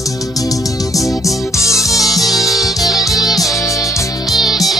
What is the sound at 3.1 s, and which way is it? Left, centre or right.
Music, left.